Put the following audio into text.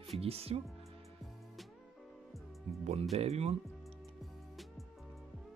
Fighissimo. Un buon Devimon.